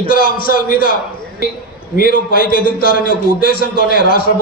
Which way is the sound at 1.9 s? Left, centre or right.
Left.